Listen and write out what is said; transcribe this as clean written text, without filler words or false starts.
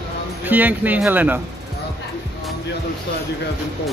Pięknej Helena. On the other side you have in Polish.